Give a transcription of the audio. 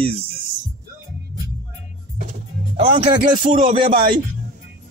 I want to collect food over here, boy.